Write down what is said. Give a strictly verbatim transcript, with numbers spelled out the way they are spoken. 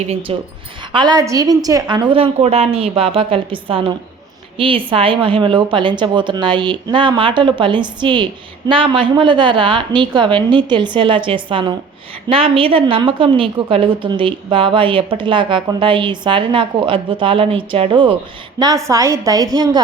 జీవించు. అలా జీవించే అనుగ్రహం కూడా నీ బాబా కల్పిస్తాను. ఈ సాయి మహిమలు ఫలించబోతున్నాయి. నా మాటలు ఫలించి నా మహిమల ద్వారా నీకు అవన్నీ తెలిసేలా చేస్తాను. నా మీద నమ్మకం నీకు కలుగుతుంది. బాబా ఎప్పటిలా కాకుండా ఈసారి నాకు అద్భుతాలను ఇచ్చాడు. నా సాయి ధైర్యంగా.